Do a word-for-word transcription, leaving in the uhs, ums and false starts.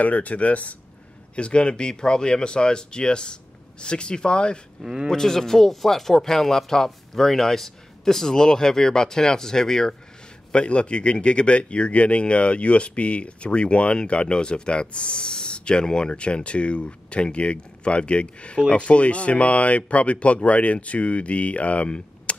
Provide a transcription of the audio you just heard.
Competitor to this is gonna be probably M S I's G S sixty-five, mm. which is a full flat four pound laptop. Very nice. This is a little heavier, about ten ounces heavier. But look, you're getting gigabit, you're getting uh, U S B three point one. God knows if that's Gen one or Gen two, ten gig, five gig. uh, full Full H D M I. H D M I, probably plugged right into the um,